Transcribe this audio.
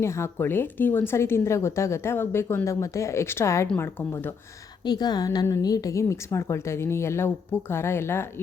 ಹಾಕ್ಕೊಳ್ಳಿ. ನೀವು ಒಂದು ಸರಿ ತಿಂದರೆ ಗೊತ್ತಾಗುತ್ತೆ, ಅವಾಗ ಬೇಕು ಅಂದಾಗ ಮತ್ತೆ ಎಕ್ಸ್ಟ್ರಾ ಆ್ಯಡ್ ಮಾಡ್ಕೊಬೋದು. ಈಗ ನಾನು ನೀಟಾಗಿ ಮಿಕ್ಸ್ ಮಾಡ್ಕೊಳ್ತಾ ಇದ್ದೀನಿ. ಎಲ್ಲ ಉಪ್ಪು ಖಾರ ಎಲ್ಲ.